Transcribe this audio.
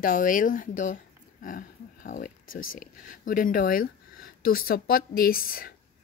Dowel, how to say, wooden dowel to support this.